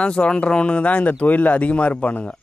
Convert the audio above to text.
சுரண்டுறவனுங்க தான் இந்த தொழிலில் அதிகமாக இருப்பானுங்க.